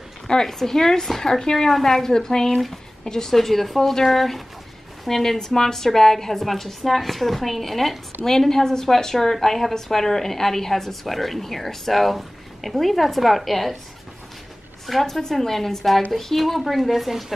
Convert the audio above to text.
All right, so here's our carry-on bag for the plane. I just showed you the folder. Landon's monster bag has a bunch of snacks for the plane in it. Landon has a sweatshirt, I have a sweater, and Addie has a sweater in here. So I believe that's about it. So that's what's in Landon's bag, but he will bring this into the